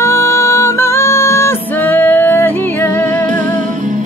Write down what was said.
Myself.